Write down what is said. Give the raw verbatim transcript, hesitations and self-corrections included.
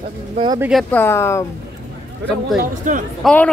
Let me get um, something. Oh no.